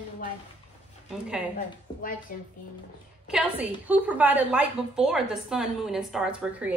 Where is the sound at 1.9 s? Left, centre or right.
Centre.